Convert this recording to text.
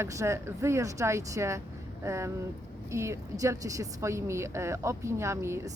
Także wyjeżdżajcie i dzielcie się swoimi opiniami.